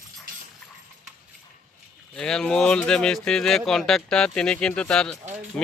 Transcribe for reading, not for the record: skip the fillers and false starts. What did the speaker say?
এখানে মূল যে মিস্ত্রি, যে কন্ট্রাক্টর, তিনি কিন্তু তার।